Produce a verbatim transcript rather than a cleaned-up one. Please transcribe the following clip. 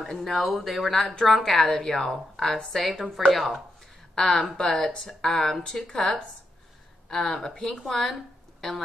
And no, they were not drunk out of y'all. I've saved them for y'all. Um, but um, two cups, um, a pink one and